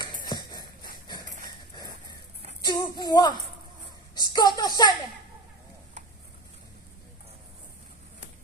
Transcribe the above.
Tue-moi. Σκότωσέ με.